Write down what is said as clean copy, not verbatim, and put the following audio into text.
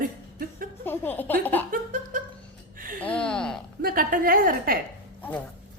ഇന്ന് കട്ടൻ ചായ തരട്ടെ?